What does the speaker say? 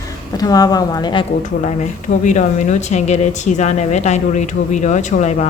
ပထမပေါက်မှာလည်းအပ်ကိုထိုးလိုက်မယ်။ထိုးပြီးတော့မင်းတို့ချန်ခဲ့တဲ့ချည်စနဲ့ပဲတိုင်တိုတွေထိုးပြီးတော့ချုပ်လိုက်ပါ။